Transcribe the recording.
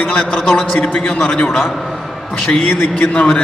നിങ്ങൾ എത്രത്തോളം ചിരിപ്പിക്കുമെന്ന് അറിഞ്ഞുകൂടാ, പക്ഷെ ഈ നിൽക്കുന്നവരെ.